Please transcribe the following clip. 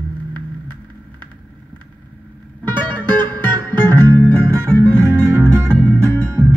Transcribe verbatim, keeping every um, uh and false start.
(no speech)